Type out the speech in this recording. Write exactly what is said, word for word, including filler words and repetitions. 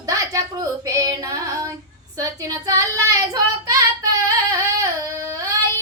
बुद्धाच्या कृपेन सचिन चाललाय झोकात.